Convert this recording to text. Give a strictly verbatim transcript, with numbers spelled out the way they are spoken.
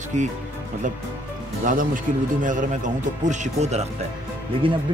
इसकी मतलब ज़्यादा मुश्किल उर्दू में अगर मैं कहूँ तो पुरशिको दरख्त है, लेकिन अब।